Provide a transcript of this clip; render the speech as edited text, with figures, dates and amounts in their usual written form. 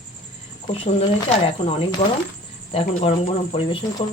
খুব সুন্দর হয়েছে। আর এখন অনেক গরম, তো এখন গরম গরম পরিবেশন করব।